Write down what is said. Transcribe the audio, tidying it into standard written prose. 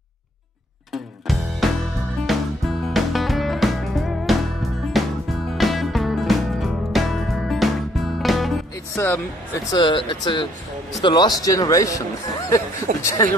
It's the lost generation. The